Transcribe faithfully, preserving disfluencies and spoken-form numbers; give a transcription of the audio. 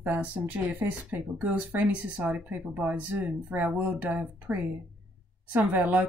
Uh, some G F S people, Girls Friendly Society people by Zoom for our World Day of Prayer. Some of our local